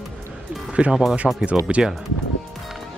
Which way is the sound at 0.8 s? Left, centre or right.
Right.